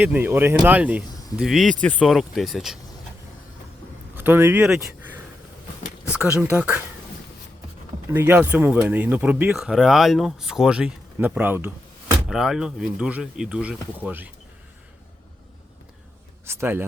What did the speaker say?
Рідний, оригінальний, 240 тисяч. Хто не вірить, скажімо так, не я в цьому винний. Но пробіг реально схожий на правду. Реально він дуже і дуже похожий. Стеля.